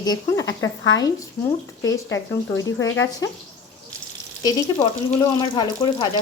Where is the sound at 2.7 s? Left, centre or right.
Left.